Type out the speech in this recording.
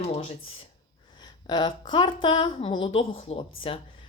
Переможець. Карта молодого хлопця.